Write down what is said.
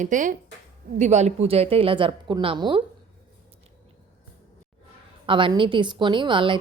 అయితే దివాళీ పూజ అయితే ఇలా జరుపుకున్నాము. అవన్నీ తీసుకొని వాళ్ళైతే.